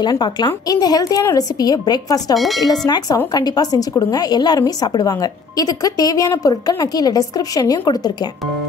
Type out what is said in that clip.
பார்க்கலாம். இந்த ஹெல்த்தியான ரெசிபியை பிரேக்ஃபாஸ்ட்டாகவும் இல்லை ஸ்நாக்ஸாகவும் கண்டிப்பாக செஞ்சு கொடுங்க, எல்லாருமே சாப்பிடுவாங்க. இதுக்கு தேவையான பொருட்கள் நான் கீழே டெஸ்கிரிப்ஷன்லையும் கொடுத்துருக்கேன்.